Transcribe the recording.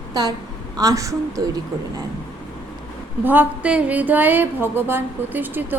তার আসন তৈরি করে নেন। ভক্তের হৃদয়ে ভগবান প্রতিষ্ঠিত।